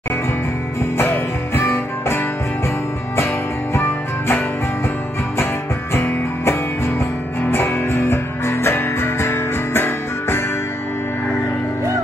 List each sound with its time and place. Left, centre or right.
0.9 s music: left
5.9 s music: left